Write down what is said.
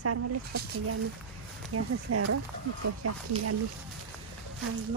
Árboles porque ya se cerró y pues ya aquí ya no hay.